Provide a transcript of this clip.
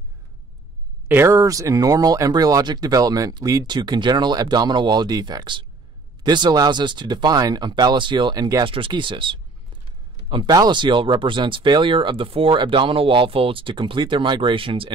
Errors in normal embryologic development lead to congenital abdominal wall defects. This allows us to define omphalocele and gastroschisis. Omphalocele represents failure of the four abdominal wall folds to complete their migrations.